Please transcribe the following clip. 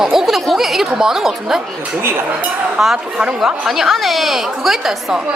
근데 고기 이게 더 많은 것 같은데? 고기가. 아, 또 다른 거야? 아니, 안에 그거 있다 했어.